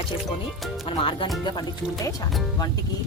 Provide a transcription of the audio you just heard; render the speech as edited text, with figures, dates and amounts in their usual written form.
చేసుకొని మనం ఆర్గానిక్గా పండించుకుంటే చాలా వంటికి.